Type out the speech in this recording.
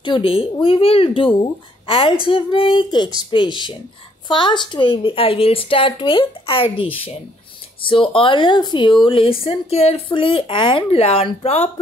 Today we will do algebraic expression. First I will start with addition. So all of you listen carefully and learn properly.